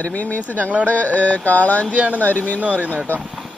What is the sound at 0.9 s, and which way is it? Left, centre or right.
Mantra, left.